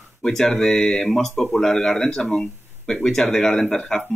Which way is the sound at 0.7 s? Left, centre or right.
Centre.